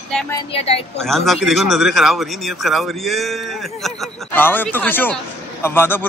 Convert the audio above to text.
Lemon या diet Coke. Ayan साहब की देखो नजरें खराब हो रही है, नीयत खराब हो रही है। हाँ भाई अब तो खुश हो, अब वादा पूरा।